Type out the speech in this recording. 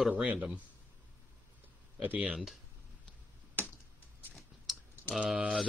Go to random at the end.